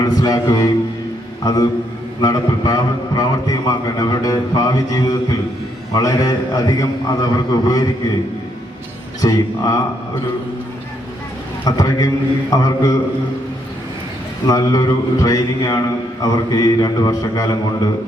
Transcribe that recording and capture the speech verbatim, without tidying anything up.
മനസ്സിലാക്കുകയും അത് നടപ്പിൽ പ്രാവ- പ്രാവർത്തികമാക്കാൻ അവരുടെ ഭാവി ജീവിതത്തിൽ വളരെ അധികം അത് അവർക്ക് ഉപകരിക്കുകയും ചെയ്യും. ആ ഒരു അത്രയ്ക്കും അവർക്ക് നല്ലൊരു ട്രെയിനിങ് ആണ് അവർക്ക് ഈ രണ്ട് വർഷക്കാലം കൊണ്ട്.